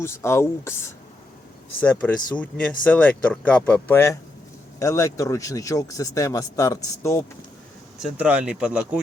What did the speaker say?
AUX, все присутнє, селектор КПП, електроручничок, система старт-стоп, центральний подлокотник.